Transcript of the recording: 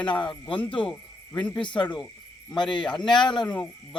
ఆయన గొంతు వినిపిస్తాడు. మరి అన్యాయాలను.